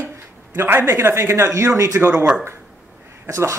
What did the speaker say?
You know, I make enough income now, you don't need to go to work. And so the